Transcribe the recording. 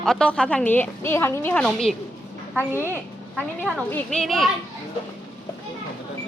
ออโต้ครับทางนี้ นี่ทางนี้มีขนมอีก ทางนี้ ทางนี้มีขนมอีก นี่นี่